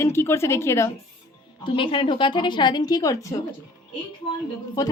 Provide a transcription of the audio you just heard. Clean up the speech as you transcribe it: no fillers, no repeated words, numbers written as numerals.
কি করছো দেখিয়ে দাও। তুমি এখানে ঢোকা থেকে সারাদিন কি করছো? কোথায়?